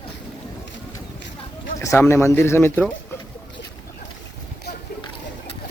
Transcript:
સામને મંદિર છે મિત્રો.